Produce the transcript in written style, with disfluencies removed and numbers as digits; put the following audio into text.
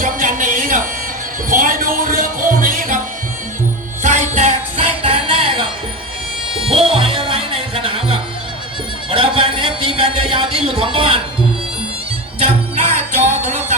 ชมอย่าหนีครับคอยดูเรือคู่นี้ครับ ไส้แตกไส้แตกแน่ครับ คู่ไฮไลท์ในสนามครับ บรรดาแฟน FC แฟนเรือยาวที่อยู่ทางบ้าน จับหน้าจอโทรศัพท์